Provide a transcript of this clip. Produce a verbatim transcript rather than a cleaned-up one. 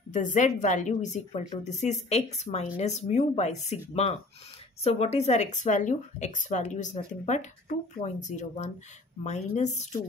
The Z value is equal to, this is X minus mu by sigma. So what is our X value? X value is nothing but two point zero one minus two.